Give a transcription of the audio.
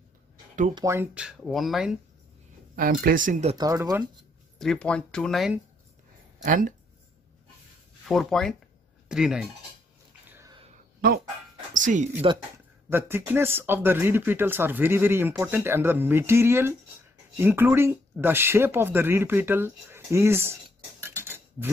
2.19. I am placing the third one, 3.29 and 4.39. Now see, the thickness of the reed petals are very, very important, and the material including the shape of the reed petal is